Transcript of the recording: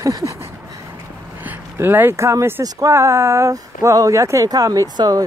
Like, comment, subscribe. Well, y'all can't comment, so.